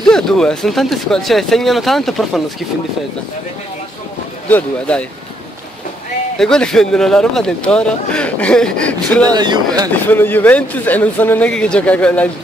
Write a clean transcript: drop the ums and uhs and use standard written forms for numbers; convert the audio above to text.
2-2, sono tante squadre, cioè segnano tanto però fanno schifo in difesa. 2-2, dai. E quelli prendono la roba del Toro, però della Juve. Tifano Juventus e non sanno neanche che gioca la.